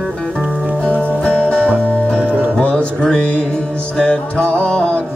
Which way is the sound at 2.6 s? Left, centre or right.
Left.